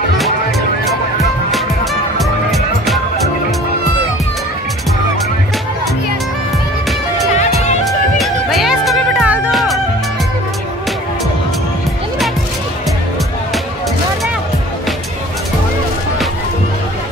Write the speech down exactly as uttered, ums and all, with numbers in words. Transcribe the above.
भैया इसको भी बिठा दो।